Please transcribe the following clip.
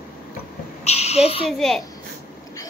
This is it.